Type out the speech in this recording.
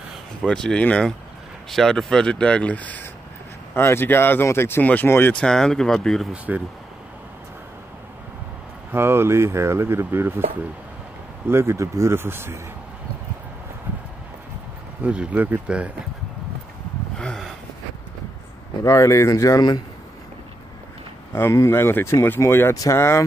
But, you know, shout out to Frederick Douglass. All right, you guys, I don't take too much more of your time. Look at my beautiful city. Holy hell, look at the beautiful city. Look at the beautiful city. Would you look at that? But all right, ladies and gentlemen, I'm not gonna take too much more of your time.